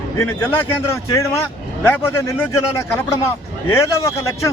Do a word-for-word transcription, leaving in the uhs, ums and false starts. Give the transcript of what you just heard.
దీన్ని జిల్లా కేంద్రం చేయడమా లేకపోతే నెల్లూరు జిల్లాలో కలపడమా, ఏదో ఒక లక్ష్యం.